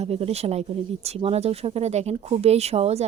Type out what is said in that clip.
করে সেলাই করে নিচ্ছি। মনোযোগ সহকারে দেখেন, খুবই সহজ।